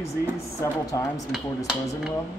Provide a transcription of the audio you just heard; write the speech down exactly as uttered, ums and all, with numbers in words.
Use these several times before disposing of them.